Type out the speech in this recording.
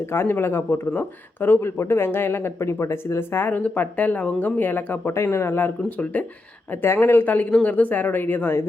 காஞ்ச மிளகா போட்டிருந்தோம். கருவேப்பிலை போட்டு வெங்காயம் எல்லாம் கட் பண்ணி போட்டாச்சு. இதில் சார் வந்து பட்டை, லவங்கம், ஏலக்காய் போட்டால் இன்னும் நல்லாயிருக்குன்னு சொல்லிட்டு தேங்காய் எண்ணெயில் தாளிக்கணுங்கிறது சாரோட ஐடியா தான். இது.